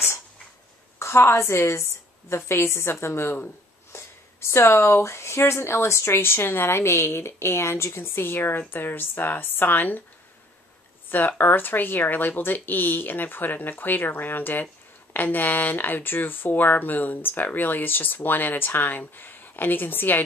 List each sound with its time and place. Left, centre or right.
0.9 s speech: left
11.1 s speech: left